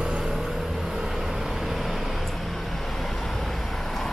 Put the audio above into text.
(no speech)